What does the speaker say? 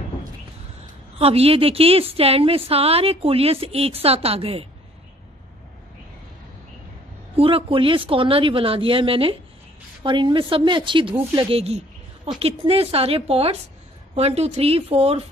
अब ये देखिए स्टैंड में सारे कोलियस एक साथ आ गए, पूरा कोलियस कॉर्नर ही बना दिया है मैंने, और इनमें सब में अच्छी धूप लगेगी। और कितने सारे पॉट्स, 1 2 3 4।